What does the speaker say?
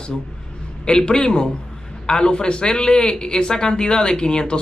El primo, al ofrecerle esa cantidad de 500